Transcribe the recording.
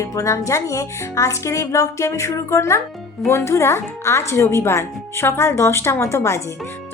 প্রণাম জানিয়ে আজকের এই ব্লগটি আমি শুরু করলাম। বন্ধুরা, আজ রবিবার সকাল 10টা মতো বাজে।